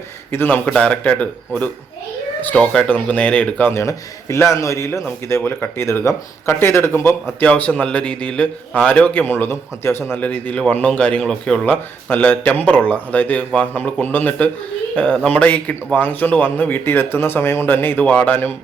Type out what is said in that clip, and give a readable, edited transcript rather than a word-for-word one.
ഇത് നമുക്ക് ഡയറക്റ്റായിട്ട് ഒരു സ്റ്റോക്കായിട്ട് നമുക്ക് നേരെ എടുക്കാവുന്നതാണ്. ഇല്ല എന്ന വരിയിൽ നമുക്ക് ഇതേപോലെ കട്ട് ചെയ്തെടുക്കാം. കട്ട് ചെയ്തെടുക്കുമ്പം അത്യാവശ്യം നല്ല രീതിയിൽ ആരോഗ്യമുള്ളതും അത്യാവശ്യം നല്ല രീതിയിൽ വണ്ണവും കാര്യങ്ങളൊക്കെയുള്ള നല്ല ടെമ്പറുള്ള, അതായത് നമ്മൾ കൊണ്ടുവന്നിട്ട് നമ്മുടെ ഈ വാങ്ങിച്ചുകൊണ്ട് വന്ന് വീട്ടിലെത്തുന്ന സമയം കൊണ്ട് തന്നെ ഇത് വാടാനും.